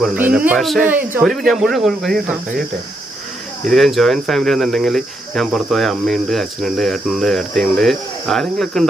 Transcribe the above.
പക്ഷേ ഒരു മിനിറ്റ്, ഞാൻ മുഴുവൻ കഴിയട്ടെ. ഇത് കഴിഞ്ഞ് ജോയിൻറ്റ് ഫാമിലി എന്നുണ്ടെങ്കിൽ ഞാൻ പുറത്ത് പോയ അമ്മയുണ്ട്, അച്ഛനുണ്ട്, ഏട്ടനുണ്ട്, ഏട്ടത്തിയുണ്ട്, ആരെങ്കിലുമൊക്കെ.